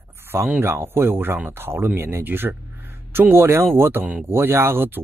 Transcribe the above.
防长会晤上呢讨论缅甸局势。中国、联合国等国家和组。